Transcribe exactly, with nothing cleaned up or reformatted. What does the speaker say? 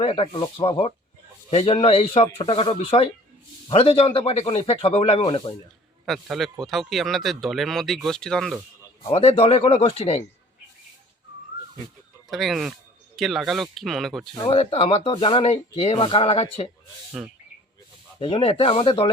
এটা লোকসভা ভোট, সেই জন্য এই সব ছোটোখাটো বিষয় ভারতীয় জনতা পার্টি কোনো ইফেক্ট হবে বলে আমি মনে করি না। হ্যাঁ, তাহলে কোথাও কি আপনাদের দলের মধ্যেই গোষ্ঠীদ্বন্দ্ব? আমাদের দলের কোনো গোষ্ঠী নেই। হুম, তাহলে উম, কে লাগালো কি মনে করছেন? আমাদের তো আমার তো জানা নেই কে বা কারা লাগাচ্ছে। হুম। সেই জন্য এতে আমাদের দলের।